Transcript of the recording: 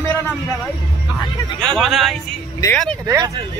मेरा नाम लिखा भाई। देखा देखा।